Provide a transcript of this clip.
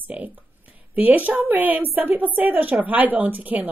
Mistake. V'yesh omrim, some people say though, Sharav Hai Gaon Tikein.